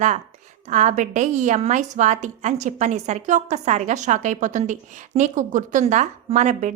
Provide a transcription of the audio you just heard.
ఆ బిడ్డే ఈ అమ్మాయి స్వాతి అని చెప్పనేసరికి ఒక్కసారిగా షాక్ అయిపోతుంది. నీకు గుర్తుందా మన బిడ్డ?